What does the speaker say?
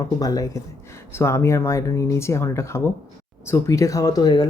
খুব ভালো লাগে খেতে। সো আমি আর মা এটা নিয়ে নিয়েছি, এখন এটা খাবো। সো পিঠে খাওয়া তো হয়ে গেল।